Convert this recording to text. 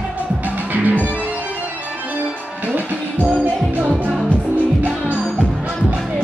তুই মনের কথা বুঝলি না।